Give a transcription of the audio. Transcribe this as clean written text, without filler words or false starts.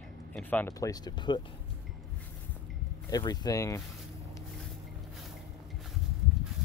And find a place to put everything.